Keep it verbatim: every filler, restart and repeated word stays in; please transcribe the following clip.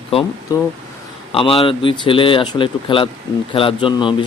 কম। তো আমার দুই ছেলে আসলে একটু খেলা খেলার জন্য।